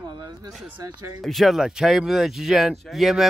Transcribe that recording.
Allah izin verirse sen çayın İnşallah çayımızı da içeceksin, yemeğimizi.